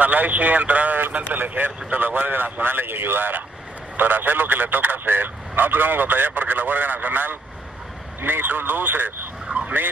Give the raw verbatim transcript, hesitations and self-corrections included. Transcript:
Ojalá y sí entrara realmente el ejército, la Guardia Nacional y ayudara para hacer lo que le toca hacer. Nosotros vamos a batallar porque la Guardia Nacional ni sus luces, ni